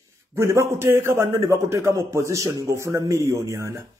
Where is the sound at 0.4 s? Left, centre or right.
Right.